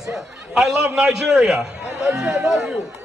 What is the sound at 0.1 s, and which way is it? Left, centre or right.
A man's voice, centre.